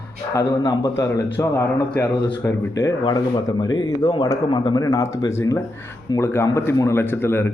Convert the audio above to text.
அது வந்து 56 லட்சம். அது 660 ஸ்கொயர் ஃபீட்டு வடக்கு பார்த்த மாதிரி. இதுவும் வடக்கு பார்த்த மாதிரி நார்த் பேசிங்கில் உங்களுக்கு 53 லட்சத்தில் இருக்குது.